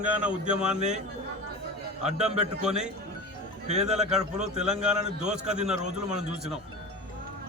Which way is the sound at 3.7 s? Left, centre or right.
Right.